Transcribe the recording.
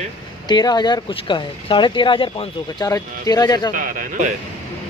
13,000 कुछ का है, 13,500 का, 13,400 आ रहा है ना।